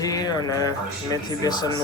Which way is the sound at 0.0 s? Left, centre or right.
Centre.